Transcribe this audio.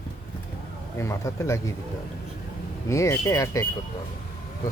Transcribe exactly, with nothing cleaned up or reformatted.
এই মাথাতে লাগিয়ে দিতে হবে, নিয়ে একে এয়ারটাইট করতে হবে। তো।